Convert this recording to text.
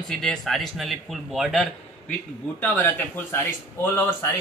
ಇದೆ. ಸಾರೀಸ್ ನಲ್ಲಿ full border with ಬೂಟಾ ಬರುತ್ತೆ. Full saris, all over saris.